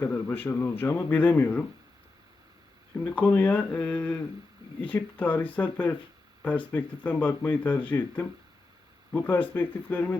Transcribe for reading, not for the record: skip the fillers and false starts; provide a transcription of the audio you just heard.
Kadar başarılı olacağımı bilemiyorum. Şimdi konuya iki tarihsel perspektiften bakmayı tercih ettim. Bu perspektiflerimi